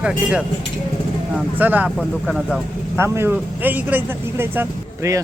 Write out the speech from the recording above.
का खिशात? हां, चला आपण दुकानात जाऊ. थांब मी. ए, इकडे इकडे चाल प्रिया.